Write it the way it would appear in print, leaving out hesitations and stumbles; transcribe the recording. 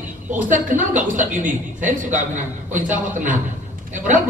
Pak Ustadz kenal nggak Ustadz ini? Saya suka bilang, oh insya Allah kenal. Padahal.